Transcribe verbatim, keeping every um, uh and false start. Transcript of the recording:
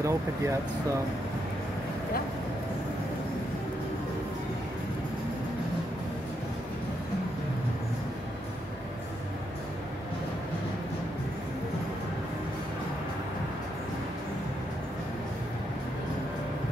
Opened yet, so. Yeah.